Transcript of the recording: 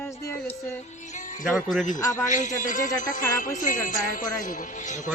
দিয়ে গেছে। এটা আবার করে দিব। আবার ওই জায়গাটা যে জায়গাটা খারাপ হয়েছে ওই জায়গাটা করাই দিব।